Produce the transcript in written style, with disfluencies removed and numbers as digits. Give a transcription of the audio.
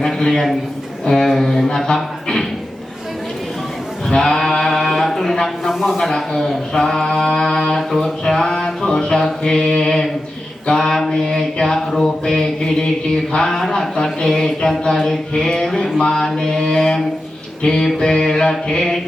นักเรียน นะครับ Sādhu นัก นะโม กะละ Sādhu, sādhu. Sagge kāme ca rūpe girisikharataṭe cantalikkhe vimāne, dīpe raṭṭhe